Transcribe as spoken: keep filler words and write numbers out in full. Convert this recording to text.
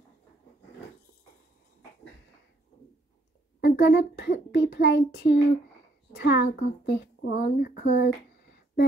I'm gonna p- be playing two tag of this one because.